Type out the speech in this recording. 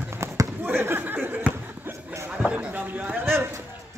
Ada dendam dia. Ayo, Lil.